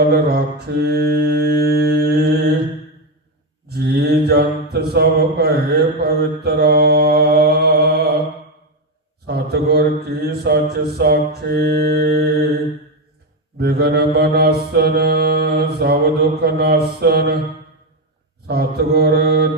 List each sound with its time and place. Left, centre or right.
0.3 s mantra: right
3.7 s mantra: right
9.2 s a sound: right
13.6 s mantra: right
18.4 s mantra: right